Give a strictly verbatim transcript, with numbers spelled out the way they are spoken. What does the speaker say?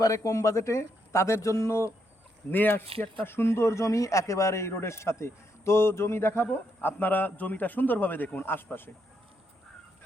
একেবারে কম বাজেটে তাদের জন্য নিয়ে আসছি একটা সুন্দর জমি একেবারে এই রোডের সাথে। তো জমি দেখাবো, আপনারা জমিটা সুন্দরভাবে দেখুন আশপাশে।